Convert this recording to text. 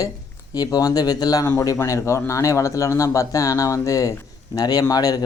இப்போ வந்து விற்றுலான்னு முடிவு பண்ணியிருக்கோம். நானே வளர்த்தலான்னு தான் பார்த்தேன். ஆனால் வந்து நிறைய மாடு.